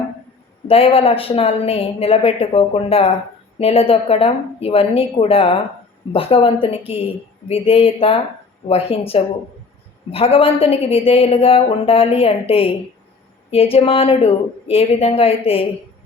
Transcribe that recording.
దైవ లక్షణాలని నిలబెట్టుకోకుండా నిలదొక్కడం, ఇవన్నీ కూడా భగవంతునికి విధేయత వహించవు. భగవంతునికి విధేయులుగా ఉండాలి అంటే యజమానుడు ఏ విధంగా అయితే